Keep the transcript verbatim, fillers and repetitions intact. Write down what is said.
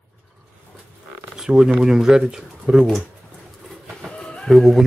Сегодня будем жарить рыбу. Рыбу будем.